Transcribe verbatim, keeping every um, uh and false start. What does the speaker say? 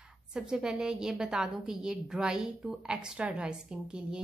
सबसे पहले ये बता दूं कि ये dry to extra dry skin के लिए।